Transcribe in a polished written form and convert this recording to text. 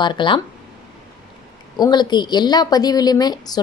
பார்க்கலாம். உங்களுக்கு எல்லா பதிவிலுமே.